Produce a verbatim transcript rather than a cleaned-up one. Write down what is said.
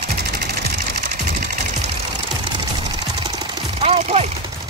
I don't play.